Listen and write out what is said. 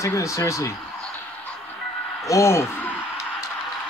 Taking it seriously. Oh.